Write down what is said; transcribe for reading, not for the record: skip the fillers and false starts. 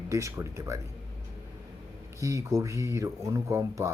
নির্দেশ করিতে পারি। কি গভীর অনুকম্পা।